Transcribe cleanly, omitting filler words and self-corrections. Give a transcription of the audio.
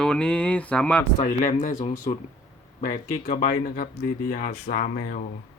ตัวนี้สามารถใส่แรมได้สูงสุด8 กิกะไบต์นะครับ DDR3L.